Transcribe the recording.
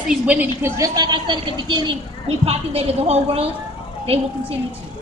These women, because just like I said at the beginning, we populated the whole world, they will continue to.